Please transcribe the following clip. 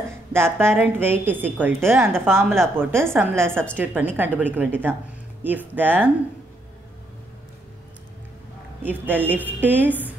The apparent weight is equal to அந்த formula போட்டு சம்மில் சப்ஸ்டியூட் பண்ணி கண்டுபிடிக்க வேண்டியதுதான். If the lift is